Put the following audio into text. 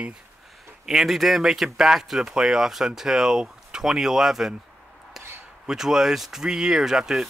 And they didn't make it back to the playoffs until 2011, which was 3 years after